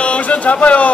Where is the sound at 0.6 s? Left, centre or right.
Left.